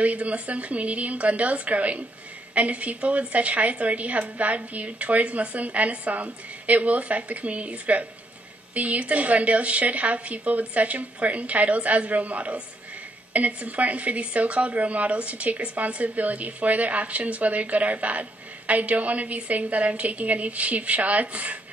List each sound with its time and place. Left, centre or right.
0.0 s a woman's voice: right